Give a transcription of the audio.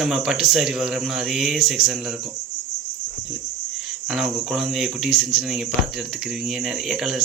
நம்ம பட்டு சாரி வாங்குறோம்னா அதே செக்ஷனில் இருக்கும் இது. ஆனால் உங்கள் குழந்தைய குட்டி செஞ்சுன்னா நீங்கள் பார்த்து எடுத்துக்கிருவீங்க. நிறைய கலர்ஸ்.